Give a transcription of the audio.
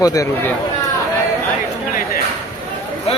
71 રૂપિયા.